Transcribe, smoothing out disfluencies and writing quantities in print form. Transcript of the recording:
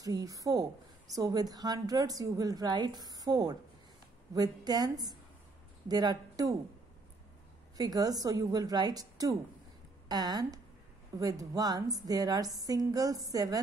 3, 4. So with hundreds you will write 4. With tens there are 2 figures, so you will write 2. And with ones there are single 7.